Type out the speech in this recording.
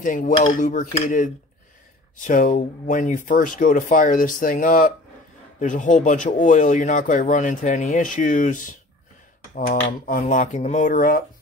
Well lubricated, so when you first go to fire this thing up, there's a whole bunch of oil. You're not going to run into any issues unlocking the motor up.